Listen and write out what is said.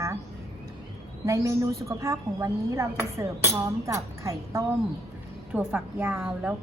ในเมนูสุขภาพของวันนี้เราจะเสิร์ฟพร้อมกับไข่ต้ม ถั่วฝักยาวแล้ว